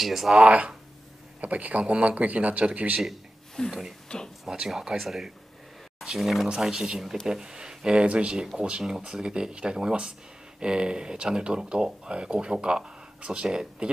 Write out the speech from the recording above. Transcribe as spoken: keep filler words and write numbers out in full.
しいですな。やっぱり帰還困難区域になっちゃうと厳しい。本当に街が破壊される。じゅうねんめのさんいちいちに向けて、えー、随時更新を続けていきたいと思います。えー、チャンネル登録と、えー、高評価、そしてでき